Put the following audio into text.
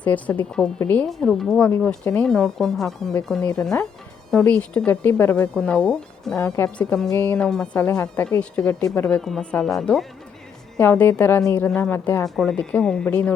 ಸೇರ್ಸೋದಕ್ಕೆ ಹೋಗ್ಬಿಡಿ. ರುಬ್ಬುವಾಗಲೂ ಅಷ್ಟೇ ನೋಡ್ಕೊಂಡು ಹಾಕ್ಕೊಬೇಕು ನೀರನ್ನು. ನೋಡಿ, ಇಷ್ಟು ಗಟ್ಟಿ ಬರಬೇಕು. ನಾವು ಕ್ಯಾಪ್ಸಿಕಮ್ಗೆ ನಾವು ಮಸಾಲೆ ಹಾಕಿದಾಗ ಇಷ್ಟು ಗಟ್ಟಿ ಬರಬೇಕು ಮಸಾಲ ಅದು. ಯಾವುದೇ ಥರ ನೀರನ್ನು ಮತ್ತೆ ಹಾಕ್ಕೊಳ್ಳೋದಕ್ಕೆ ಹೋಗ್ಬಿಡಿ. ನೋಡಿ.